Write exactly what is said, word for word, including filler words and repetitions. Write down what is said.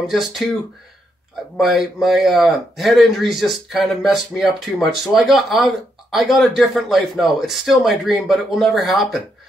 I'm just too, my, my uh, head injuries just kind of messed me up too much. So I got, I, I got a different life now. It's still my dream, but it will never happen.